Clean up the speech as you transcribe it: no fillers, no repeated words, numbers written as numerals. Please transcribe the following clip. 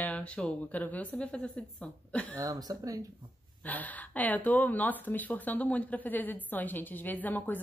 É, show. Eu quero ver eu saber fazer essa edição. Ah, mas você aprende, pô. É, eu tô, nossa, tô me esforçando muito pra fazer as edições, gente. Às vezes é uma coisa.